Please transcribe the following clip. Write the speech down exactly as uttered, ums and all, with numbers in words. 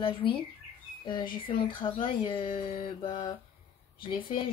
Lajoui. Euh, j'ai fait mon travail, euh, bah, je l'ai fait.